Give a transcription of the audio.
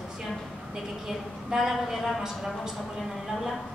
De que quien da algo de alarma sobre algo que está ocurriendo en el aula.